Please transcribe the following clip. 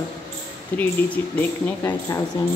3 digit देखने का है, 1000।